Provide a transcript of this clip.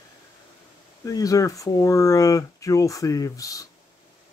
These are for jewel thieves.